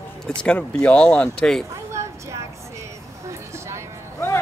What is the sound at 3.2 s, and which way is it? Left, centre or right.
Vehicle, right.